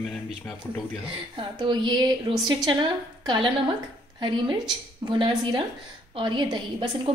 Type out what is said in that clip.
मैंने बीच में आपको टोक दिया था। हाँ, तो ये रोस्टेड चना, काला नमक, हरी मिर्च, भुना ज़ीरा और ये दही, बस इनको।